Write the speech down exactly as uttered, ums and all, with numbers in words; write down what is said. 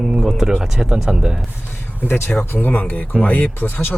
것들을 같이 했던 차인데. 근데 제가 궁금한 게 그 음. 와이에프 사셨.